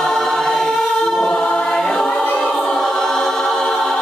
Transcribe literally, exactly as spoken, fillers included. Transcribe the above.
Why, oh,